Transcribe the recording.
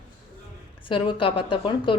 सर्व काप आता आपण करून.